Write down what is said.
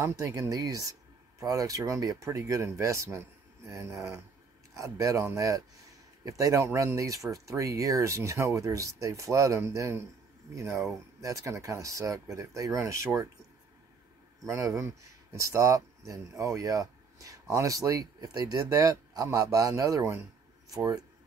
I'm thinking these products are going to be a pretty good investment, and I'd bet on that. If they don't run these for 3 years, you know, they flood them, then, you know, that's going to kind of suck. But if they run a short run of them and stop, then, oh yeah. Honestly, if they did that, I might buy another one for